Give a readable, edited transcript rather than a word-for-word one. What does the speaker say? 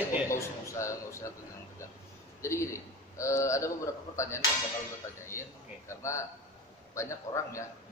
Nggak usah tegang-tegang. Jadi gini, ada beberapa pertanyaan yang bakal gue tanyain karena banyak orang ya.